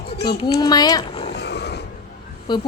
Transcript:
เปิดพุงทำไมอะ